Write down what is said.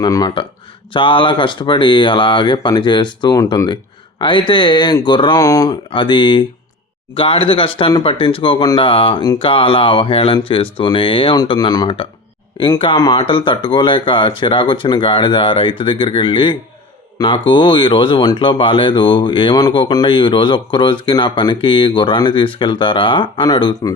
అనమాట. చాలా కష్టపడి అలాగే పని చేస్తూ ఉంటుంది. అయితే గుర్రం అది గాడిద కష్టాన్ని పట్టించుకోకుండా ఇంకా అలా అవహేళన చేస్తూనే ఉంటుందన్నమాట. ఇంకా ఆ మాటలు తట్టుకోలేక చిరాకొచ్చిన గాడిద రైతు దగ్గరికి వెళ్ళి, నాకు ఈరోజు ఒంట్లో బాగాలేదు, ఏమనుకోకుండా ఈరోజు ఒక్కరోజుకి నా పనికి గుర్రాన్ని తీసుకెళ్తారా అని అడుగుతుంది.